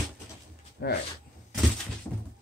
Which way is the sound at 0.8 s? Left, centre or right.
Left.